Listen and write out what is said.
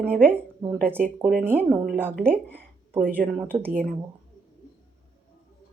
নেবে, নুনটা চেক করে নিয়ে নুন লাগলে প্রয়োজন মতো দিয়ে নেব।